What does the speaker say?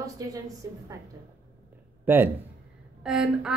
Osteogenesis imperfecta. Ben.